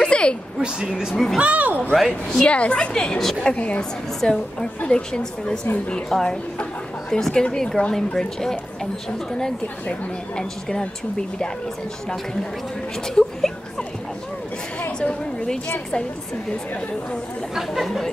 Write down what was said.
We're seeing this movie. Oh! Right? Yes. Pregnant. Okay guys, so our predictions for this movie are there's gonna be a girl named Bridget and she's gonna get pregnant and she's gonna have two baby daddies and she's not gonna know what to do. So we're really just excited to see this, but I don't know what's gonna happen. But